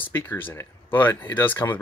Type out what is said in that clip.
Speakers in it, but it does come with